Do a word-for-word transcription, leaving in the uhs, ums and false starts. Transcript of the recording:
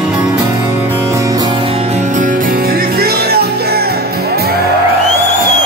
Can you feel it out there?